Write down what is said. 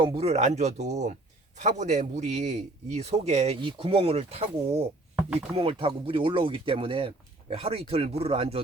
물을 안 줘도 화분에 물이 이 속에 이 구멍을 타고 물이 올라오기 때문에 하루 이틀 물을 안 줘도.